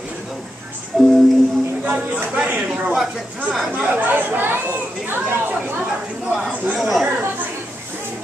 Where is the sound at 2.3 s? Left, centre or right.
Right.